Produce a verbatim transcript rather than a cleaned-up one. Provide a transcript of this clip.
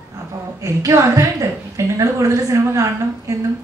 അപ്പോൾ എനിക്കും ആഗ്രഹമുണ്ട് പെണ്ണുങ്ങൾ കൂടുതൽ സിനിമ കാണണം എന്നും.